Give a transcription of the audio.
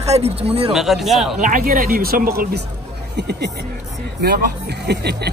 Meeqa dhiibta, Muniiro? Meeqa dhibsa? Lacag yaraa dhiibi, 500 bis. Meeqa?